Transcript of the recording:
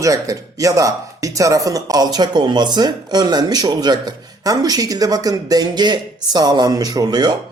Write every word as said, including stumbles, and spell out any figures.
Olacaktır. Ya da bir tarafın alçak olması önlenmiş olacaktır. Hem bu şekilde bakın denge sağlanmış oluyor.